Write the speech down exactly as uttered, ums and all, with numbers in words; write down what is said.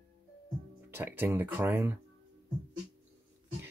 Protecting the crown.